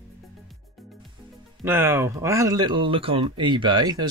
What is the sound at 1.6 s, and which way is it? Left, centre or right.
Speech, centre.